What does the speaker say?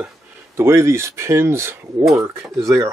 The way these pins work is they are